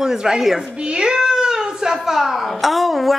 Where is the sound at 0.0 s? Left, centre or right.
Centre.